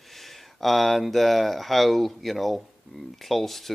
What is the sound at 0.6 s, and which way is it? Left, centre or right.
Speech, centre.